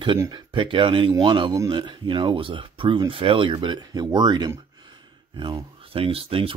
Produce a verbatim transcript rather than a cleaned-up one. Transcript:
Couldn't pick out any one of them that, you know, was a proven failure, but it, it worried him. You know, things, things